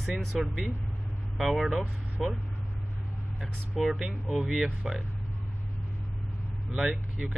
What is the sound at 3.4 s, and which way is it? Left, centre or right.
Speech, centre.